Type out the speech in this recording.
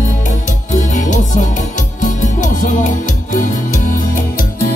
Y gozo, gózalo.